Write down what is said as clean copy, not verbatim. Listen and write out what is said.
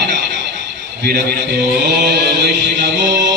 विरक्तो वैष्णवो।